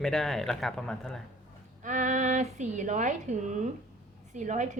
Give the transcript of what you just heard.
ไม่ได้ราคาประมาณเท่าไหร่ 400 ถึง 400